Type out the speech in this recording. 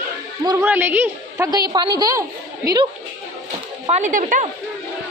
मुरमुरा लेगी, थक गई, पानी दे बीरू, पानी दे बेटा।